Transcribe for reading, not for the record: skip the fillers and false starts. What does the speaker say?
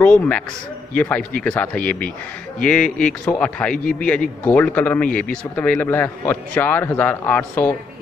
Pro max, ये 5G के साथ है। ये भी ये 128 GB है जी, गोल्ड कलर में ये भी इस वक्त अवेलेबल है और 4800।